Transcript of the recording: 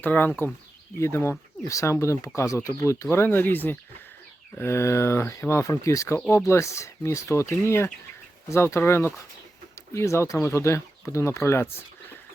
Ранком їдемо і все вам будемо показувати. Будуть тварини різні. Івано-Франківська область, місто Отинія. Завтра ринок. І завтра ми туди будемо направлятися.